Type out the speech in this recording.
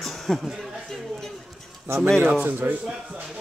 Not many options, right?